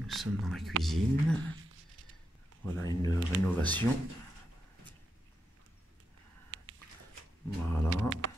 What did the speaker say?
Nous sommes dans la cuisine. Voilà une rénovation. Voilà.